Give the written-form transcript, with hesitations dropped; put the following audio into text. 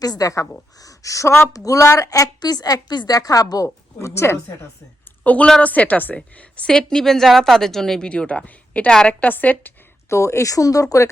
Piece দেখাবো, সবগুলার এক পিস এক পিস দেখাবো, বুঝছেন? সেট আছে। ওগুলারও সেট আছে। সেট নিবেন যারা তাদের জন্য এই ভিডিওটা। এটা আরেকটা সেট। তো এই সুন্দর করে।